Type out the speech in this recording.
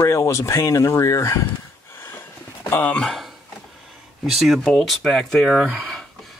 Rail was a pain in the rear. You see the bolts back there.